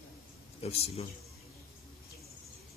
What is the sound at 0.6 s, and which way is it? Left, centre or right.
Speech, left.